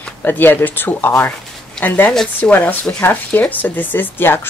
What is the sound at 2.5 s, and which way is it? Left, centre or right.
Speech, left.